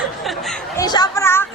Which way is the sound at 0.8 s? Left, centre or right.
Centre.